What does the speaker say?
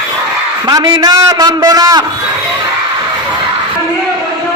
মানি না, মানব না।